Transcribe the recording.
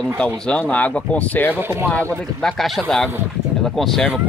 Não está usando, a água conserva como a água da caixa d'água. Ela conserva.